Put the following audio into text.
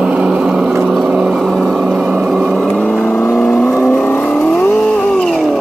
(no speech)